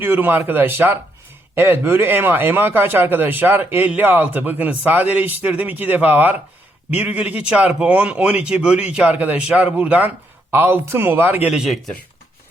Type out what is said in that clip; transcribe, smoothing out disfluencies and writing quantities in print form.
Diyorum arkadaşlar. Evet, bölü MA. MA kaç arkadaşlar? 56. Bakınız, sadeleştirdim. 2 defa var. 1,2 çarpı 10 12 bölü 2 arkadaşlar. Buradan 6 molar gelecektir.